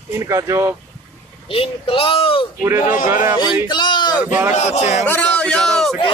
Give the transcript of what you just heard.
इनका जो पूरे जो घर है भाई, घर बालक बच्चे हैं, उनका गुजारा हो सके।